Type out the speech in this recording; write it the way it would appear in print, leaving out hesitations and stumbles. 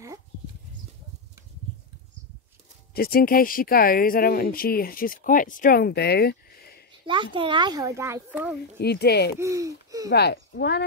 Just in case she goes, I don't want she's quite strong, Boo. Last time I heard I phone. You did. Right, one.